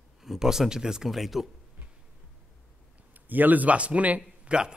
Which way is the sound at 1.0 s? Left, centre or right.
Centre.